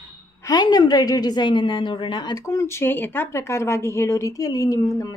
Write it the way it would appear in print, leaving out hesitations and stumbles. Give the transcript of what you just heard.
Hand embroidery ಡಿಸೈನನ್ನು ನೋಡೋಣ. ಅದಕ್ಕೂ ಮುಂಚೆ ಯಥಾ ಪ್ರಕಾರವಾಗಿ ಹೇಳೋ ರೀತಿಯಲ್ಲಿ ನೀವು ನಮ್ಮ